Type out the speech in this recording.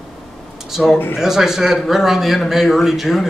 So as I said, right around the end of May, early June.